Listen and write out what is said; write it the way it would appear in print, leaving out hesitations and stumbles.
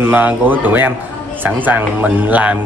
Của tụi em sẵn sàng mình làm.